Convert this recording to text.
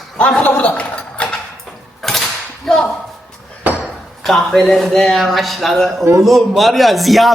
Ha, burada burada. Yok. Kahveler de başladı. Oğlum var ya, Ziya.